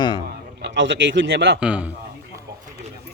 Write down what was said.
เอาสเกขึ้นใช่ไหมล่ะ อืม